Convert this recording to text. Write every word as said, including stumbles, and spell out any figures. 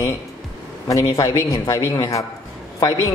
นี้ มันจะมีไฟวิ่งเห็นไฟวิ่งไหมครับ ไฟวิ่ง